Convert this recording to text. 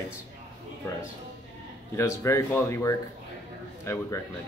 For us. He does very quality work. I would recommend.